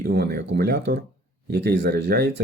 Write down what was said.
Іонний акумулятор, який заряджається.